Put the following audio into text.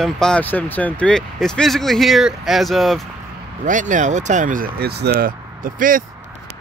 757738. It's physically here as of right now. What time is it? It's the 5th.